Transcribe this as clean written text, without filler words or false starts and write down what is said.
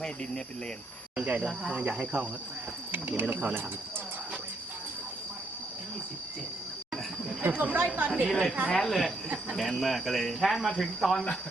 ให้ดินเนี่ยเป็นเลน ใหญ่เลยอย่าให้เข้าครับ นี่ไม่ต้องเข้านะครับ เป็นผมร้อยตอนเด็ก นี่เลยแค้นเลย แค้นมากก็เลย แค้นมาถึงตอน